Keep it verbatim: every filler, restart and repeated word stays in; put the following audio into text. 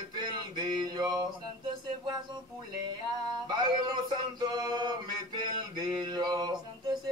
Mete l deyò. Santo se pwazon pou lè a. Bare Monsanto, mete l deyò. Santo se.